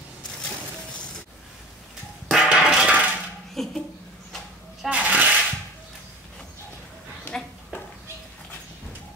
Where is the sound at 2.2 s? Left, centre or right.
Centre.